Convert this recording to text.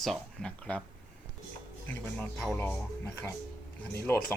2 นะครับ นี่เป็นน็อตเพลาล้อนะครับ อันนี้โหลด